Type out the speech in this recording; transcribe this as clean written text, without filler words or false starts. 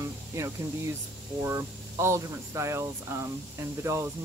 You know, can be used for all different styles, and the doll is